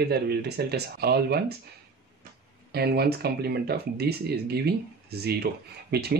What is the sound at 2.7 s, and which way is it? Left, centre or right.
Speech, right.